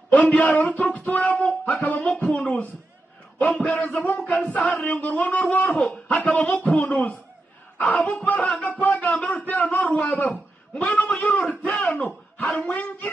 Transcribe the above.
Omu byaro bi turikutuuramu hakabamu okuhunduuza. Omu buheereza bw'omu kanisa aha rurengo rwona oru oriho hakabamu okuhunduuza. Ahabw'okuba Ruhanga ku agambira oruteerane oru rwabaho, mbwenu omuri orwo ruteerano harimu engiri.